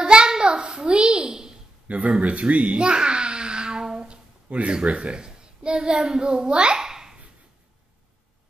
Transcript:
November 3. November 3? Now. What is your birthday? November 1.